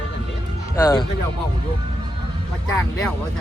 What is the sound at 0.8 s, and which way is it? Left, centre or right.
Speech, centre.